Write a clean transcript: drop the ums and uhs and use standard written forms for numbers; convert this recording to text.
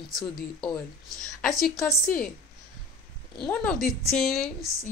Into the oil. As you can see, one of the things.